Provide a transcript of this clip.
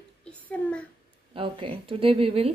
Isma. Okay, today we will